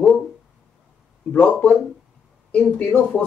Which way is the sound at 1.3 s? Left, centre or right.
Left.